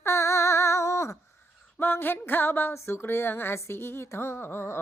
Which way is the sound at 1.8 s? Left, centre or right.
Left.